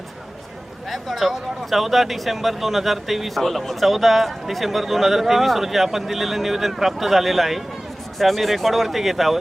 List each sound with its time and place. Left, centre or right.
0.9 s speech: centre